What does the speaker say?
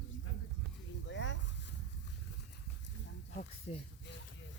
억새.